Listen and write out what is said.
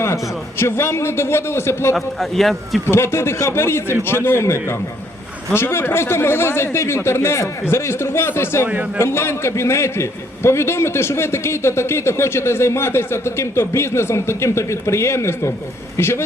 Чи вам не доводилося Я типу платити хабарі цим чиновникам? Чи ви просто могли зайти в інтернет, зареєструватися в онлайн-кабінеті, повідомити, що ви такий-то, такий-то хочете займатися таким-то бізнесом, таким-то підприємництвом, і що ви